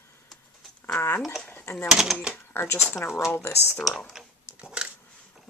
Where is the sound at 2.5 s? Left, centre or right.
Left.